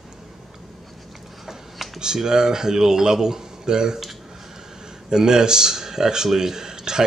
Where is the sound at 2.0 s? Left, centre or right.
Centre.